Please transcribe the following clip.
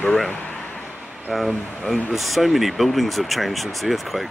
Around. And there's so many buildings have changed since the earthquake.